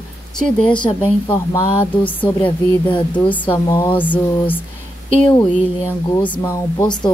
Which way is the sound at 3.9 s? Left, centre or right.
Centre.